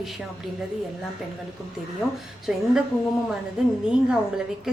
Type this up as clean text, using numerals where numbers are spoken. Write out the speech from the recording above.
விஷயம் அப்படின்றது எல்லா பெண்களுக்கும் தெரியும். ஸோ இந்த குங்குமமானது நீங்கள் அவங்கள வைக்க.